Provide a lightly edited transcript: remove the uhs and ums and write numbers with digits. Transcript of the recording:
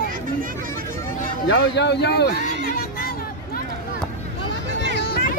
Jauh, jauh, jauh.